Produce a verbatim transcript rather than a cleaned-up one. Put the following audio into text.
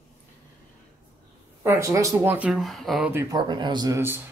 All right, so that's the walkthrough of the apartment as is.